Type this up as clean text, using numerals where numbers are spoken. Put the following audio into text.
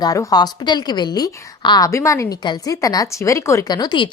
గారు హాస్పిటల్కి వెళ్లి ఆ అభిమానిని కలిసి తన చివరి కోరికను.